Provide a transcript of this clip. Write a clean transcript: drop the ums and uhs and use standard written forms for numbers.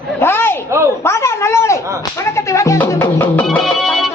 டேய், வாடா நல்லவனே. வணக்கத்தை வாங்கி.